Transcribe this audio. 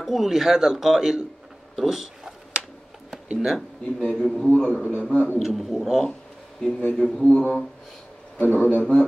Naqulu li hadzal qail, terus inna jumhur al-ulama. Jumhura. Inna jumhur al-ulama.